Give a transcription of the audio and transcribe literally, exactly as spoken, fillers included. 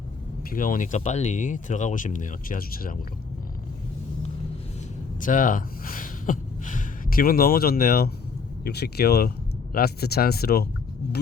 비가 오니까 빨리 들어가고 싶네요. 지하 주차장으로. 자, 기분 너무 좋네요. 육십 개월 last chance로.